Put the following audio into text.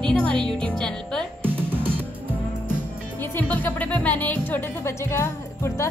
हमारे YouTube channel पर। ये सिंपल कपड़े पे मैंने एक छोटे से बच्चे का कुर्ता।